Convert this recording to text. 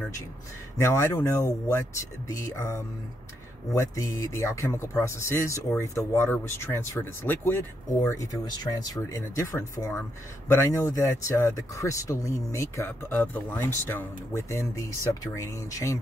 Energy. Now, I don't know what the alchemical process is, or if the water was transferred as liquid, or if it was transferred in a different form, but I know that the crystalline makeup of the limestone within the subterranean chamber.